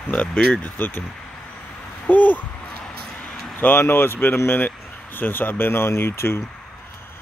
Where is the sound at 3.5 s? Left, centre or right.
Left.